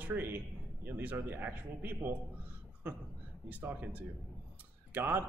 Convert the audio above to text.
tree. Again, these are the actual people he's talking to. God